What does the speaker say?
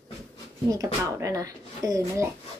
มีกระเป๋าด้วยนะ เออ นั่นแหละ